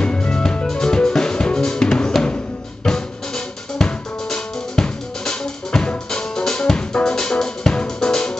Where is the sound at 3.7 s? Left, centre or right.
Centre.